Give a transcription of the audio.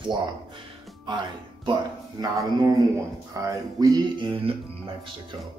Vlog. But not a normal one. We in Mexico.